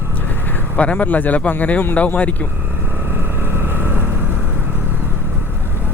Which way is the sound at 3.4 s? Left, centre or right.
Right.